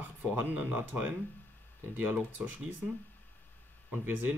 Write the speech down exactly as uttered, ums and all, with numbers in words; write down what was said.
Vorhandenen Dateien den Dialog zu schließen. Und wir sehen,